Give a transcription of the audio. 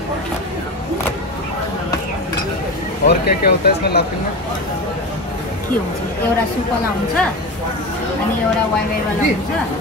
और क्या क्या होता है इसमें लाफिंग में? के हुन्छ, एउटा सुपला हुन्छ अनि एउटा वाइवाई वाला हुन्छ।